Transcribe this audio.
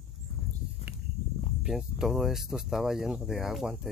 Todo esto estaba lleno de agua.